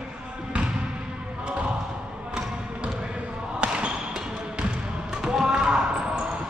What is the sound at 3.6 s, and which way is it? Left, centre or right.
Basketball bounce, right.